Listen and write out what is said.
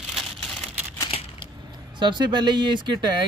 सबसे पहले ये इसके टैग।